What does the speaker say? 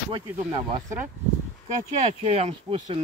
Cu ochii dumneavoastră că ceea ce am spus în